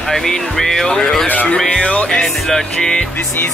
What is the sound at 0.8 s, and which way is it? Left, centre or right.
Speech, left.